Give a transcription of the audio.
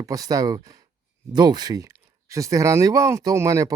Поставив довший шестигранний вал, то у мене.